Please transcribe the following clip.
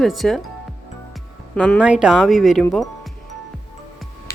വെച്ച് നന്നായിട്ട് ആവി വരുമ്പോൾ.